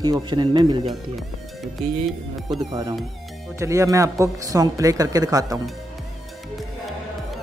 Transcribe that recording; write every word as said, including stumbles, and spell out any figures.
की ऑप्शन इनमें मिल जाती है, जो कि ये मैं आपको दिखा रहा हूँ। तो चलिए मैं आपको सॉन्ग प्ले करके दिखाता हूँ।